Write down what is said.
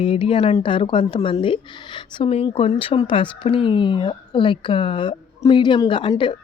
వేడి అని అంటారు కొంతమంది. సో మేము కొంచెం పసుపుని లైక్ మీడియంగా అంటే.